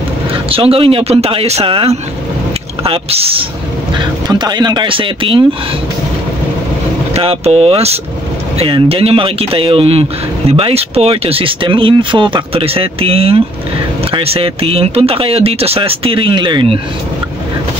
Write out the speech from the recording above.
So ang gawin niyo, punta kayo sa apps. Punta kayo ng car setting. Tapos, ayan, dyan yung makikita yung device port, yung system info, factory setting, car setting. Punta kayo dito sa steering learn.